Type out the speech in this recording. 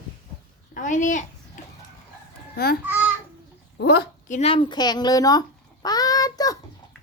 เอาไว้เนี่ย ฮะ โอ้กินน้ำแข็งเลยเนาะป้าดโต